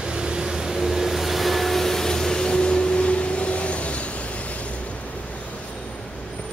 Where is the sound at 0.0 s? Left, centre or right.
Right; by 4.7 s left.